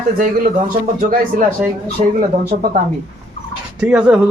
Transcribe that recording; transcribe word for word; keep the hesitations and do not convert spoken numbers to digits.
যেইগুলো ধন সম্পদ জোগাইছিল সেই সেইগুলো ধন সম্পদ আমি। ঠিক আছে।